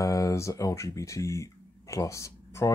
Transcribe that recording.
As LGBT plus Pride.